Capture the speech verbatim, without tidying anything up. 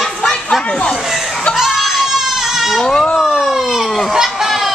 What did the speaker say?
Go ahead. Whoa.